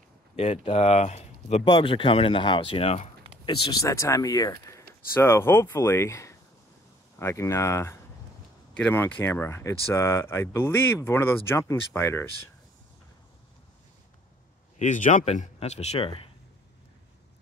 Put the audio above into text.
The bugs are coming in the house, you know. It's just that time of year. So hopefully I can get him on camera. It's, I believe, one of those jumping spiders. He's jumping, that's for sure.